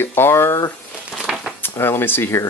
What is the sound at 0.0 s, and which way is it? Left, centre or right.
Speech, left.